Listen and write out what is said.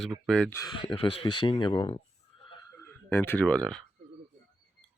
Facebook page FS fishing এবং N3 বাজার।